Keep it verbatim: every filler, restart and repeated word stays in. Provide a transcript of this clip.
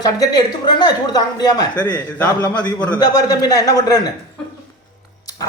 சட்டி சட்டி எடுத்து போடுறேன்னா சூடு தாங்க முடியாம. சரி, இது சாப்பிடலாமா? தூக்கி போடுறது? இந்த பாரு தம்பி, நான் என்ன பண்றேன்னு.